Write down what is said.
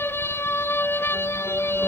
(no speech)